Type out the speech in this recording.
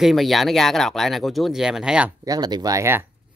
Khi mà giờ nó ra cái đọt lại nè cô chú anh chị em mình thấy không, rất là tuyệt vời ha.